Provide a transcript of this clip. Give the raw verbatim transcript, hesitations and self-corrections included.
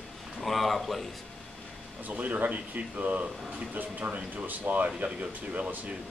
on all our plays. As a leader, how do you keep uh, keep this from turning into a slide? You got to go to L S U.